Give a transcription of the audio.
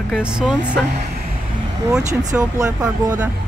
Яркое солнце, очень теплая погода.